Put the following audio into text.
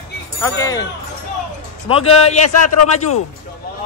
Okey. Semoga ESR terus maju.